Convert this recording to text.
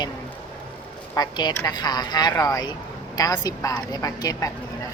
เป็น bucket นะคะ 590 บาทได้ bucket แบบนี้นะ